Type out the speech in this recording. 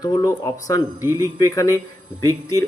হলো option D লিখবে এখানে, ব্যক্তির।